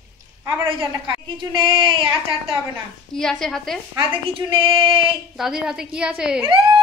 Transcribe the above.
আবার ওই জলটা খা। কিছু নেই, আর চাটতে হবে না। কি আছে হাতে? হাতে কিছু নেই। দাদির হাতে কি আছে?